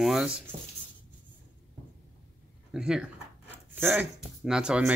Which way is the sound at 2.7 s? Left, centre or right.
Centre.